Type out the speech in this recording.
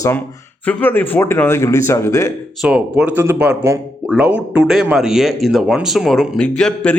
பிப்ரவரி 14 வந்து ரிலீஸ் ஆகுது. ஸோ பொறுத்து வந்து பார்ப்போம். லவ் டுடே மாதிரியே இந்த ஒன்ஸ் மோரும் மிகப்பெரிய.